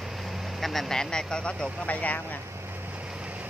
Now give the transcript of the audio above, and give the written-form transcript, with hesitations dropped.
Canh tèn tẹn đây coi có chuột nó bay ra không nha.